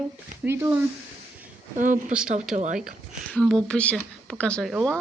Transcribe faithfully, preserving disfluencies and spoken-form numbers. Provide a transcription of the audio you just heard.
Відео, е, поставте лайк. Бо Буся показує.